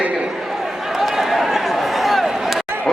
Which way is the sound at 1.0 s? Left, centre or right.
Centre.